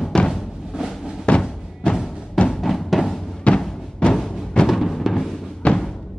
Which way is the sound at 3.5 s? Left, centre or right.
Left.